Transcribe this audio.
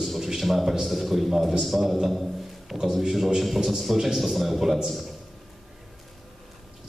Jest oczywiście małe państewko i mała wyspa, ale tam okazuje się, że 8% społeczeństwa stanowią Polacy.